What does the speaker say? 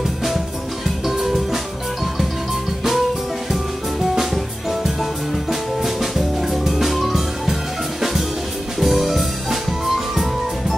(no speech)